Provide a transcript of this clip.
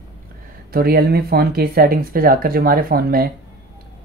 तो Realme phone की settings पे जाकर जो हमारे फ़ोन में।